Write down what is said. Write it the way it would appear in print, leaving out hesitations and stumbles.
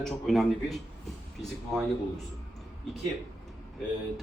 Çok önemli bir fizik muayene bulgusu. İki,